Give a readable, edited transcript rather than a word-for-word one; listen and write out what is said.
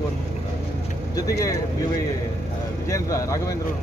ಕೂಡ ಜೊತೆಗೆ BY Vijayendra Raghavendra ಅವರು.